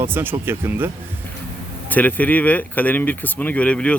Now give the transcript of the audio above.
Kahvaltısına çok yakındı. Teleferiği ve kalenin bir kısmını görebiliyorsunuz.